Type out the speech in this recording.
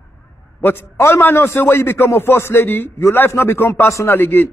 Bɔt ɔlman no se we yu bikɔm a first lady, yu layf nɔ bikɔm pasɔnal egen.